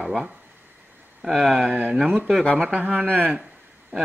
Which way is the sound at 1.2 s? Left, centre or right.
Centre.